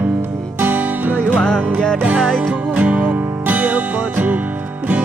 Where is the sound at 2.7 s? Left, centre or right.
Right.